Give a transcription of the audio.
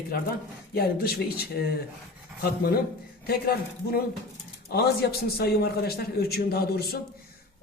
Tekrardan yani dış ve iç katmanı. Tekrar bunun ağız yapısını sayıyorum arkadaşlar. Ölçüyorum daha doğrusu.